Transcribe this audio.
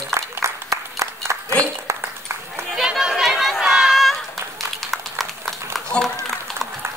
ありがとうございました。